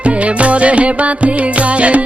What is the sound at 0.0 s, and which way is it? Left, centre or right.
Music, right.